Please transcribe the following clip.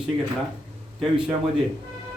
विषय घेतला. त्या विषयामध्ये.